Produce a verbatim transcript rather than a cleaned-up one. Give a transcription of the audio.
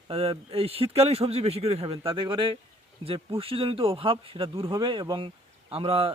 এই শীতকালীন সবজি বেশি করে খাবেন, তাতে করে যে পুষ্টিজনিত অভাব সেটা দূর হবে এবং আমরা।